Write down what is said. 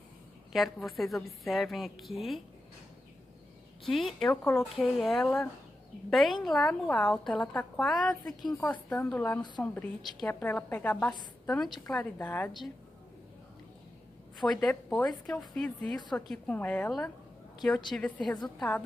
Quero que vocês observem aqui que eu coloquei ela bem lá no alto, ela tá quase que encostando lá no sombrite, que é pra ela pegar bastante claridade. Foi depois que eu fiz isso aqui com ela que eu tive esse resultado.